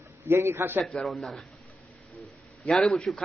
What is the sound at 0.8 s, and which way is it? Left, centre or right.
Speech, centre.